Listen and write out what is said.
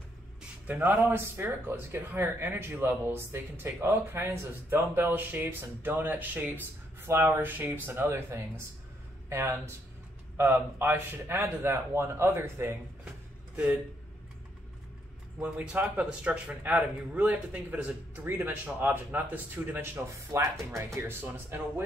They're not always spherical. As you get higher energy levels, they can take all kinds of dumbbell shapes and donut shapes, flower shapes, and other things. And I should add to that one other thing, that when we talk about the structure of an atom, you really have to think of it as a three-dimensional object, not this two-dimensional flat thing right here. So in a way,